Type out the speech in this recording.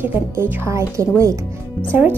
Chicken age, height, and weight. Sarah.